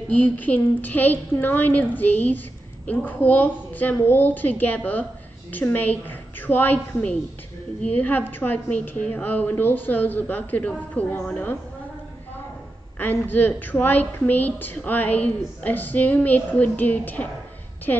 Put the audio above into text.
You can take 9 of these and craft them all together to make trike meat. You have trike meat here. Oh, and also the bucket of piranha. And the trike meat, I assume it would do 10.